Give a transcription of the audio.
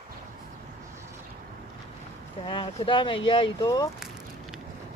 자, 그 다음에 이 아이도.